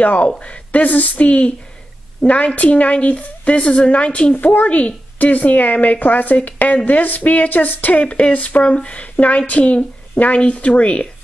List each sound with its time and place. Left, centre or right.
0.0 s a woman's voice: left